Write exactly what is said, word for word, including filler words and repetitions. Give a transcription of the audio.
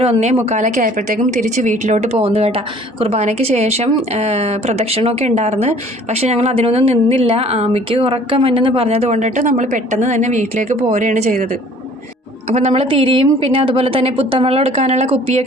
ഒന്നേ മുക്കാലൊക്കെ ആയപ്പോഴത്തേക്കും തിരിച്ച് വീട്ടിലോട്ട് പോകുന്നു കേട്ടോ. കുർബാനയ്ക്ക് ശേഷം പ്രദക്ഷിണമൊക്കെ ഉണ്ടായിരുന്നു. പക്ഷേ ഞങ്ങൾ അതിനൊന്നും നിന്നില്ല. ആമിക്ക് ഉറക്കം വന്നെന്ന് പറഞ്ഞത് കൊണ്ടിട്ട് നമ്മൾ പെട്ടെന്ന് തന്നെ വീട്ടിലേക്ക് പോരുകയാണ് ചെയ്തത്. അപ്പം നമ്മൾ തിരിയും പിന്നെ അതുപോലെ തന്നെ പുത്തൻ വെള്ളം എടുക്കാനുള്ള കുപ്പിയൊക്കെ.